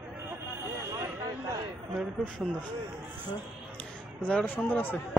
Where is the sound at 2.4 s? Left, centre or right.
Centre.